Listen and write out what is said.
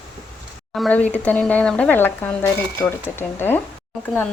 നമ്മുടെ വീട്ടിൽ തന്നെ ഉണ്ടായ നമ്മുടെ വെള്ളക്കാന്താരി ഇട്ട് കൊടുത്തിട്ടുണ്ട്. നമുക്ക്.